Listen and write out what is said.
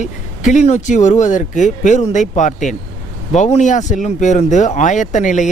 கிளிநொச்சி வருவதற்கு பேருந்தை பார்த்தேன். வவுனியா செல்லும் பேருந்து ஆயத்த நிலையில்.